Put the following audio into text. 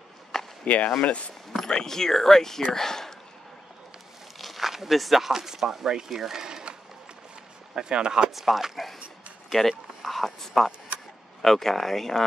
Yeah, I'm gonna, right here, right here. This is a hot spot right here. I found a hot spot. Get it? A hot spot. Okay.